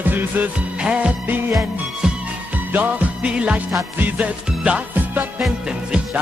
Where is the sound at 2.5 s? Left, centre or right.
Right.